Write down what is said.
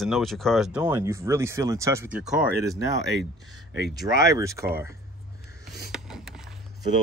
And know what your car is doing. You really feel in touch with your car. It is now a driver's car. For those